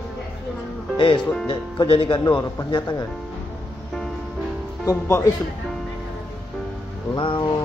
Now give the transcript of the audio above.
Kau jadi kan Nur, pas nyata nggak? Kau bawa lao.